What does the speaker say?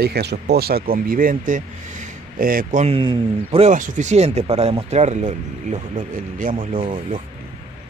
Hija de su esposa, convivente, con pruebas suficientes para demostrar digamos, los